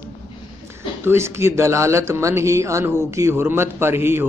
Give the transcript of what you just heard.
तो इसकी दलालत मनही अनहु की हुर्मत पर ही।